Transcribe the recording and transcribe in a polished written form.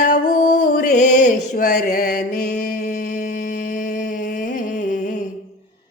ಊರೇಶ್ವರನೇ.